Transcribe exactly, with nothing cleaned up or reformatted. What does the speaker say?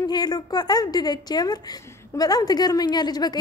ሄሉ እኮ እብድ ነች የምር፣ በጣም ትገርመኛለች። በቃ።